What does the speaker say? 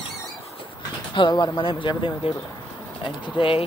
Hello everybody, my name is Everything with Gabriel, and today